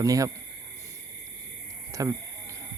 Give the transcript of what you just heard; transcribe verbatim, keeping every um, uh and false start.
นี้ครับ ถ้า